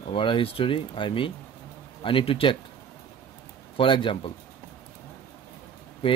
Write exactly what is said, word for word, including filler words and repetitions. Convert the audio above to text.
Order history, I mean I need to check. For example,